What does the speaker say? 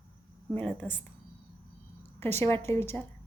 मिळत असतं. कसे वाटले विचार?